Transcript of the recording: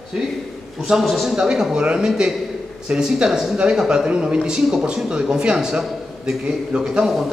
¿Sí? Usamos 60 abejas porque realmente se necesitan las 60 abejas para tener un 95% de confianza de que lo que estamos contando.